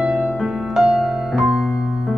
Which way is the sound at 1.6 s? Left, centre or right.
Centre.